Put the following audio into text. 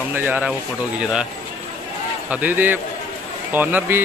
सामने जा रहा है वो फोटो खींच रहा है। और धीरे धीरे फॉरनर भी।